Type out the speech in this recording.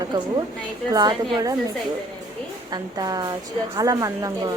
Cloth కూడా మీకు అంత చాలా మందంగా.